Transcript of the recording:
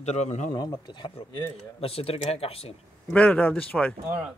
تضربها من هون، هون ما بتتحرك. Yeah. بس اتركها هيك أحسن. Better down this way. All right.